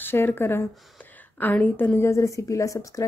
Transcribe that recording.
Share करा आणि तनुजाज रेसिपीला सबस्क्राईब.